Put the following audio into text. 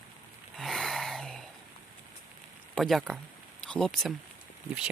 Подяка хлопцям, дівчатам.